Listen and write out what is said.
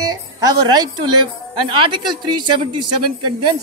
Have a right to live, and Article 377 condemns.